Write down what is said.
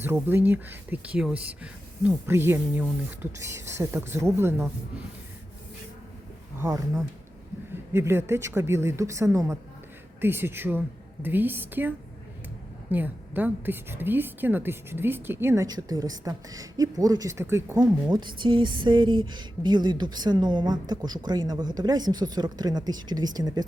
Зроблені такі ось, ну, приємні у них. Тут все так зроблено гарно. Бібліотечка "Білий дуб Санома" 1200, ні, да, 1200 на 1200 і на 400. І поруч ось такий комод з цієї серії "Білий дуб Санома". Також Україна виготовляє, 743 на 1200 на